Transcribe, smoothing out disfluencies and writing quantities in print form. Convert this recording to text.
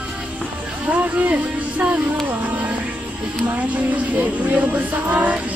If I get Saguar, if my dreams get real bizarre.